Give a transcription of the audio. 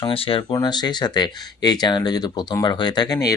সঙ্গে শেয়ার করুন। আর সেই সাথে এই চ্যানেলে যদি প্রথমবার হয়ে থাকেন, এই